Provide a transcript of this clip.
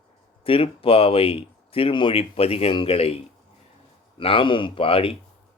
திருப்பாவை திருமொழி பதிகங்களை நாமும் பாடி.